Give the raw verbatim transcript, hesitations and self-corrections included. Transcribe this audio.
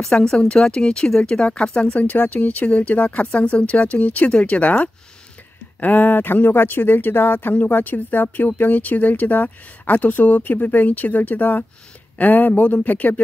갑상선 저하증이 치유될지다. 갑상선 저하증이 치유될지다. 갑상선 저하증이 치유될지다. 아, 당뇨가 치유될지다. 당뇨가 치유될지다. 피부병이 치유될지다. 아토스 피부병이 치유될지다. 에, 모든 백혈병.